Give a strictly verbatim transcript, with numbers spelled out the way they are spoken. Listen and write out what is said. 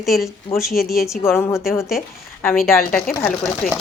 তেল বসিয়ে দিয়েছি, গরম হতে হতে আমি ডালটাকে ভালো করে ফেটে।